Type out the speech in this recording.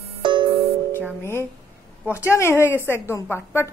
পচা মেয়ে, পচা মেয়ে হয়ে গেছে একদম, পাট পাট।